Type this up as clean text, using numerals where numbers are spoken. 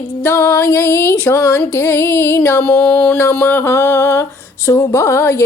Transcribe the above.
சித்தாயை சாந்தியை நமோ நமஹ. சுபாயை.